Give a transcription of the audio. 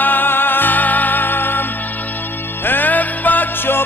E faccio.